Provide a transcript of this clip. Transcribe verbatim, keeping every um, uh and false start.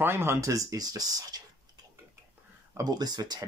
Prime Hunters is just such a fucking good game. I bought this for ten.